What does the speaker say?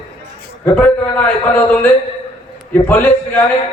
విపరీతమైన ఇబ్బంది అవుతుంది. ఈ పొల్యూషన్ కానీ.